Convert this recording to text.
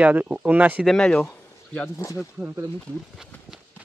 O nascido é melhor. Fiado não consegue puxar não, porque ele é muito duro.